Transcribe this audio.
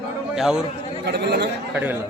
ಯಾವ ఊరు? కడవిల్ల.